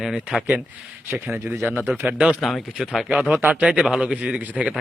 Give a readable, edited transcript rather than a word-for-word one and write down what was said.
উনি থাকেন, সেখানে যদি জান্নাতুল ফেরদাউস নামে কিছু থাকে অথবা তার চাইতে ভালো কিছু যদি কিছু থেকে থাকে।